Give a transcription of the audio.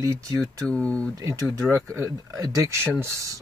Lead you into drug addictions.